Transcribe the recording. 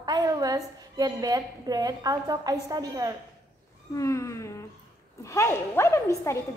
I always get bad grade although I study hard. Hey, why don't we study together?